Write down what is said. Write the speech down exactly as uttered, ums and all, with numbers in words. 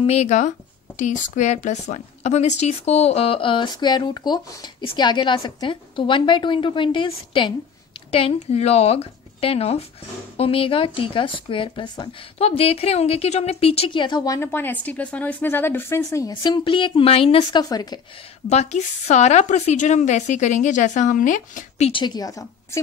Omega t square plus one. अब हम इस चीज़ को स्क्वायर रूट को इसके आगे ला सकते हैं, तो one by two into twenty is ten, ten log ten of omega t का square plus one. तो आप देख रहे होंगे कि जो हमने पीछे किया था one upon s t plus one और इसमें ज़्यादा डिफरेंस नहीं है, सिंपली एक माइनस का फर्क है। बाकी सारा प्रोसीजर हम वैसे ही करेंगे जैसा हमने पीछे किया था।